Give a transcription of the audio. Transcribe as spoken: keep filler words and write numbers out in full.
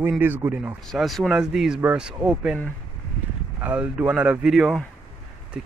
Wind is good enough. So as soon as these bursts open, I'll do another video to